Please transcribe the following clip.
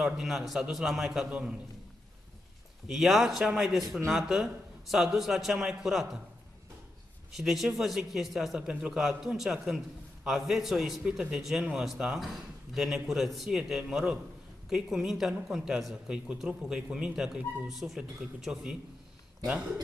Extraordinară. S-a dus la Maica Domnului. Ea, cea mai desfrânată, s-a dus la cea mai curată. Și de ce vă zic chestia asta? Pentru că atunci când aveți o ispită de genul ăsta, de necurăție, de, mă rog, că-i cu mintea nu contează, că-i cu trupul, că-i cu mintea, că-i cu sufletul, că-i cu ce-o fi, da?